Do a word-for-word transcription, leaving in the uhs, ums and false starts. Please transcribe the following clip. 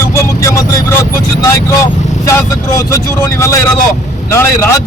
ಉಪಮುಖ್ಯಮಂತ್ರಿ, ವಿರೋಧ ಪಕ್ಷದ ನಾಯಕರು, ಶಾಸಕರು, ಸಚಿವರು ನೀವೆಲ್ಲ ಇರೋದು. ನಾಳೆ ರಾಜ್ಯ.